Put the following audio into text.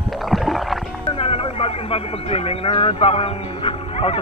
Naalala ko yung bago pag-swimming, nanonood pa ako ng How to